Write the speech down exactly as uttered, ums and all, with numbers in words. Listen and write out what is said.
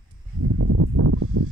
(no speech)